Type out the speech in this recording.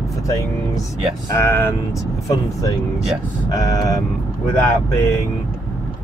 For things. Yes. And fund things. Yes. Without being